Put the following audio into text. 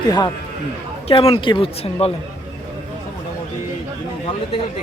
হাট কেমন কি বুঝছেন বলেন? মোটামুটি জিনিস ভালো নিতে গেলে।